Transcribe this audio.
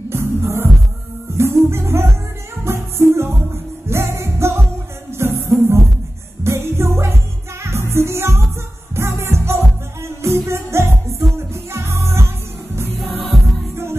You've been hurting way too long. Let it go and just move on. Make your way down to the altar, hand it over and leave it there. It's gonna be all right. It's gonna